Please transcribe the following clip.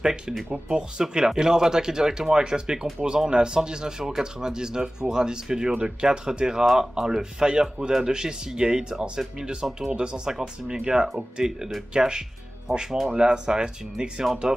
Specs du coup pour ce prix-là. Et là on va attaquer directement avec l'aspect composant. On est à 119,99 € pour un disque dur de 4 Tera, le FireCuda de chez Seagate en 7200 tours, 256 mégaoctets de cache. Franchement là ça reste une excellente offre.